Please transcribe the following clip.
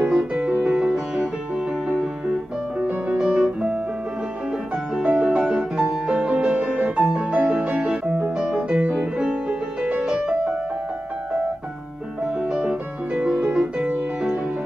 (no speech)